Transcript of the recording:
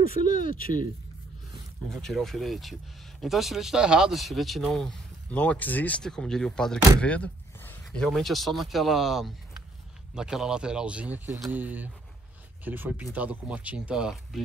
O filete. Não vou tirar o filete. Então esse filete está errado, esse filete não existe, como diria o Padre Quevedo. E realmente é só naquela lateralzinha que ele foi pintado com uma tinta.